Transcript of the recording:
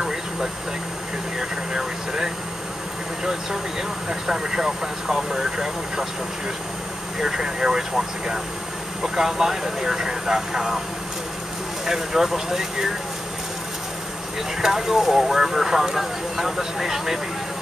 Airways, we'd like to thank you for choosing AirTran Airways today. We've enjoyed serving you. Next time your travel plans call for air travel, we trust you'll choose AirTran Airways once again. Book online at airtran.com. Have an enjoyable stay here in Chicago or wherever your final destination may be.